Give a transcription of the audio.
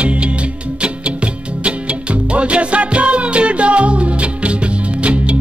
Oh, just a tumble down.